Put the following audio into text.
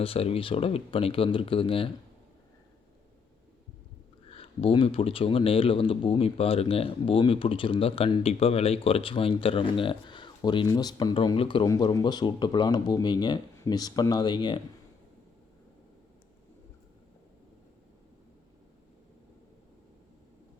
சர்வீஸோட விற்பனைக்கு வந்திருக்குதுங்க. பூமி பிடிச்சவங்க நேரில் வந்து பூமி பாருங்கள். பூமி பிடிச்சிருந்தா கண்டிப்பாக விலையை குறைச்சி வாங்கி தர்றோமுங்க. ஒரு இன்வெஸ்ட் பண்ணுறவங்களுக்கு ரொம்ப ரொம்ப சூட்டபுளான பூமிங்க. மிஸ் பண்ணாதீங்க.